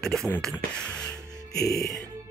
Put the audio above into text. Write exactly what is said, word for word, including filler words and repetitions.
Telefunken. Eh,